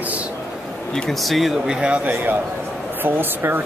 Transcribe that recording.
You can see that we have a full spare